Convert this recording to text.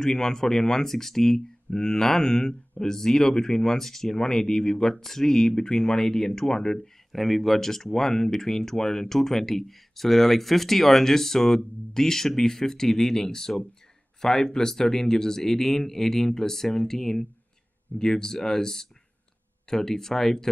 Between 140 and 160, none, or 0 between 160 and 180. We've got 3 between 180 and 200, and we've got just 1 between 200 and 220. So there are like 50 oranges, so these should be 50 readings. So 5 plus 13 gives us 18, 18 plus 17 gives us 35.